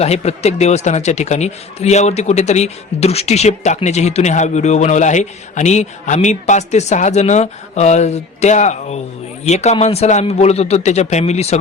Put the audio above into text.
आहे प्रत्येक देवस्थानाच्या ठिकाणी. तर यावरती कुठेतरी दृष्टिक्षेप टाकण्याच्या हेतूने हा व्हिडिओ बनवला आहे. आणि आम्ही 5 ते 6 जण त्या एका माणसाला आम्ही बोलत होतो, त्याच्या फॅमिली.